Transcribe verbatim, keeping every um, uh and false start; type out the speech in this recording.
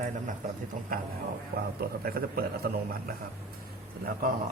ได้น้ำหนักตามที่ต้องการแล้ววาล์วตัวต่อไปก็จะเปิดอัตโนมัตินะครับ เสร็จแล้วก็